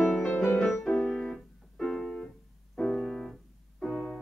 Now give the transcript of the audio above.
(no speech)